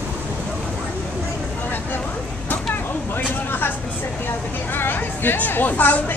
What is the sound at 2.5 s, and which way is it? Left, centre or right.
Vehicle, left.